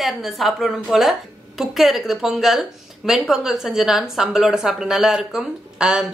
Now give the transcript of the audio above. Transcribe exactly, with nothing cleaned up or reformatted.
இருந்து சாப்பிடணும் போல. புக்கை இருக்குது பொங்கல், வெண்பொங்கல் செஞ்சு நான் சம்பலோட சாப்பிட நல்லா இருக்கும்.